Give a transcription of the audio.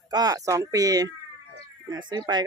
ก็2 ปี ซื้อไป